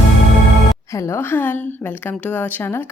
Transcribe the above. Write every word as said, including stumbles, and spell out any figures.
Hello all, welcome to our channel.